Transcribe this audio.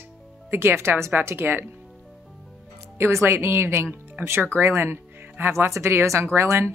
The gift I was about to get. It was late in the evening. I'm sure Graylin, I have lots of videos on Graylin.